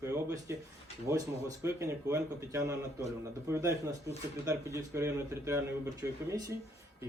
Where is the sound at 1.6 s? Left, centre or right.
Centre.